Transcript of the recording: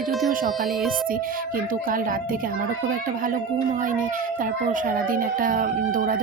যদিও সকালে এসছি, কিন্তু কাল রাত থেকে আমারও খুব একটা ভালো ঘুম হয়নি। তারপর সারাদিন একটা দৌড়াদৌড়ি।